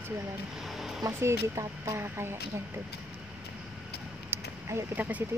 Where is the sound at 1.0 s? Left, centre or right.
Right.